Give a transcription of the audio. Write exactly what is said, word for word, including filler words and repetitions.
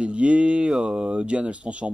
Liés, euh, Diane elle se transforme.